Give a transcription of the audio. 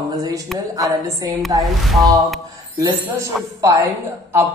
Conversational, and at the same time, listeners should find a